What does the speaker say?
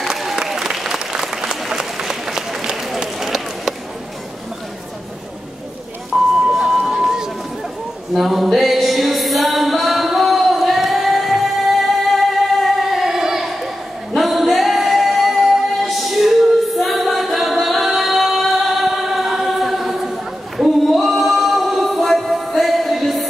Não deixe o samba morrer, não deixe o samba acabar. O morro foi feito de